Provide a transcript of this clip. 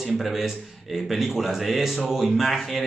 Siempre ves películas de eso, imágenes.